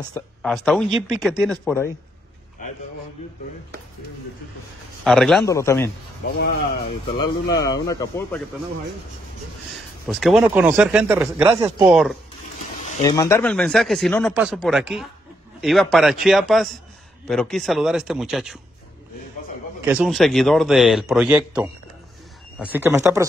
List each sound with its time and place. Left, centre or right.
0.4 s speech: centre
2.6 s a sound: left
5.0 s speech: centre
5.4 s a man's voice: centre
6.2 s speech: left
7.2 s a man's voice: centre
9.7 s speech: centre
12.5 s a sound: left
13.0 s speech: centre
19.8 s speech: centre